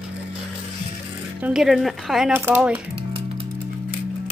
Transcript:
Don't get a high enough ollie.